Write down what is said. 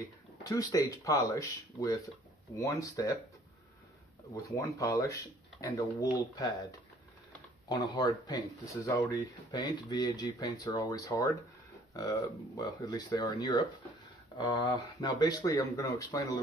Two-stage polish with one step, with one polish and a wool pad on a hard paint. This is Audi paint. VAG paints are always hard. Well, at least they are in Europe. Now basically I'm going to explain a little.